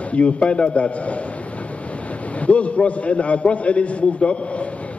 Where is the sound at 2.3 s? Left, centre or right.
Left.